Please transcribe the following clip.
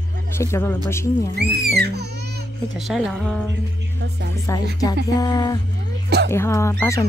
Seb cov hluas lawv puas sib nyiam no. Es nej cov saib los xav li cas thiab es ho pab sau.